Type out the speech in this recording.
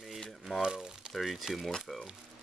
Made model 32 Morpho.